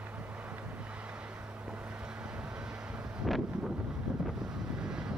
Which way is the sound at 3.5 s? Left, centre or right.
Centre.